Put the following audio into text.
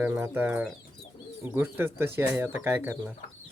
आता गोष्टच तशी आहे, आता काय करणार.